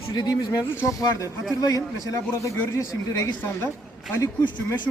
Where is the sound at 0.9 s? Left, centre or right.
Left.